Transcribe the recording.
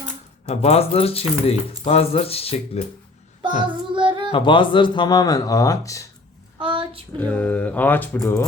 Ha, bazıları çim değil. Bazıları çiçekli. Bazıları Ha, bazıları tamamen ağaç. Ağaç bloğu. Ağaç bloğu.